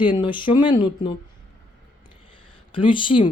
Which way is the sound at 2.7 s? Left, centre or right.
Centre.